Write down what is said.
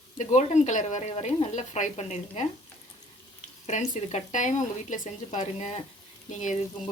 இந்த golden colour வரையும் நல்லா ஃப்ரை பண்ணிடுங்க. ஃப்ரெண்ட்ஸ், இது கட்டாயமாக உங்கள் வீட்டில் செஞ்சு பாருங்கள். நீங்கள் இது உங்கள்